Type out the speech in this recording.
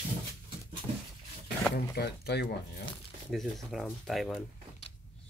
From Taiwan, yeah? This is from Taiwan.